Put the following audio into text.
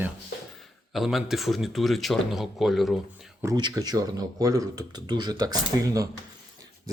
Елементи фурнітури чорного кольору, ручка чорного кольору, тобто дуже так стильно.